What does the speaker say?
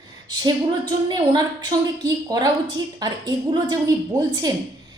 সেগুলোর জন্যে ওনার সঙ্গে কি করা উচিত, আর এগুলো যে উনি বলছেন।